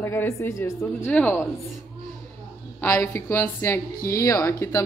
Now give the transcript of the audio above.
Agora esses dias, tudo de rosa. Aí ficou assim aqui, ó. Aqui também.